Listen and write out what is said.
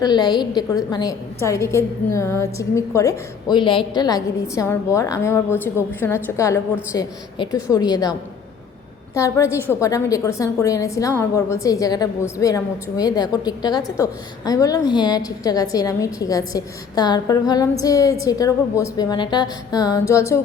Light মানে চারিদিকে চিকমিক করে, ওই লাইটটা লাগিয়ে দিয়েছে আমার বর। আমি আবার বলছি গোপুসোনার চোখে আলো পড়ছে, একটু সরিয়ে দাও। তারপরে যে সোফাটা আমি ডেকোরেশন করে এনেছিলাম, আমার বর বলছে এই জায়গাটা বসবে এরম উঁচু হয়ে, দেখো ঠিকঠাক আছে তো? আমি বললাম হ্যাঁ ঠিকঠাক আছে, এরমই ঠিক আছে। তারপরে ভাবলাম যে সেটার ওপর বসবে, মানে একটা জলছৌ।